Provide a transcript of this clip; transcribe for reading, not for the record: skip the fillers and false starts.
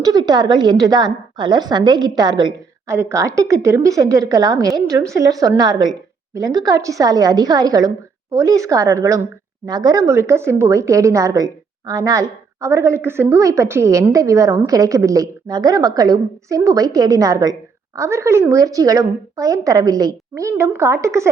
கொன்றுவிட்டார்கள் என்றுதான் பலர் சந்தேகித்தார்கள். அது காட்டுக்கு திரும்பி சென்றிருக்கலாம் என்றும் சிலர் சொன்னார்கள். விலங்கு காட்சி சாலை அதிகாரிகளும் போலீஸ்காரர்களும் நகரம் முழுக்க சிம்புவை தேடினார்கள். ஆனால் அவர்களுக்கு சிம்புவை பற்றிய எந்த விவரமும் கிடைக்கவில்லை. நகர மக்களும் சிம்புவை தேடினார்கள். அவர்களின் முயற்சிகளும் பயன் தரவில்லை. மீண்டும் காட்டுக்கு.